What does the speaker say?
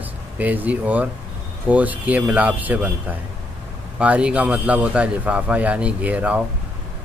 पेजी और कोस के मिलाप से बनता है। पारी का मतलब होता है लिफाफा यानी घेराव।